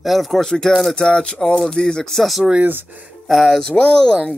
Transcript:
And of course, we can attach all of these accessories as well. I'm